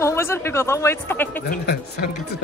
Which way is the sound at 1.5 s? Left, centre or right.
Left.